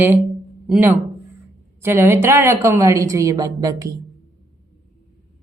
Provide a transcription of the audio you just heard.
2, 9. ચલો, હવે ત્રણ રકમવાળી જોઈએ બાદબાકી.